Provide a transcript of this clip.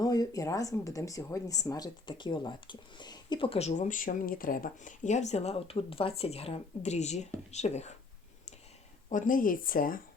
І разом будемо сьогодні смажити такі оладки. І покажу вам, що мені треба. Я взяла отут 20 грам дріжджі живих, одне яйце.